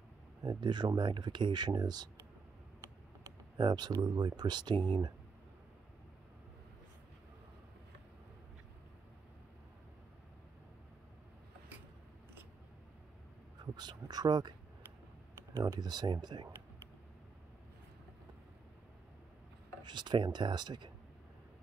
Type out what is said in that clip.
That digital magnification is absolutely pristine. Focused on the truck, and I'll do the same thing. Just fantastic.